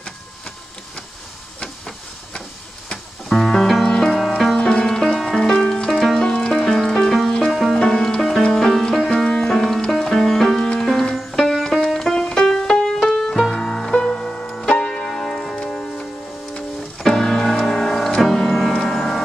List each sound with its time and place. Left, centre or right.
1.6 s printer: centre
3.3 s music: centre
4.6 s music: centre
4.8 s music: centre